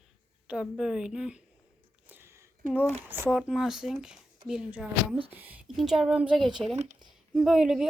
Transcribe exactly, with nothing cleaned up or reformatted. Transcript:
Da böyle. Bu Ford Mustang birinci arabamız. İkinci arabamıza geçelim. Böyle bir